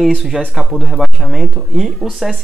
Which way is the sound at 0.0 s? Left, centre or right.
Centre.